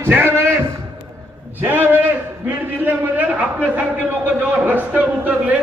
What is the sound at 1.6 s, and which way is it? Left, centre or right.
A man's voice, right.